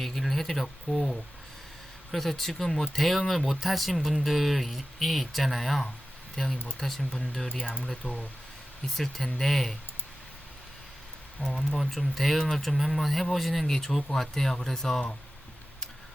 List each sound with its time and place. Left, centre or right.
0.0 s speech: centre
7.4 s speech: centre
8.0 s speech: left
9.0 s speech: centre
11.5 s speech: centre